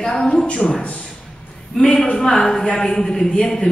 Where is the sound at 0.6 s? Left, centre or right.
Centre.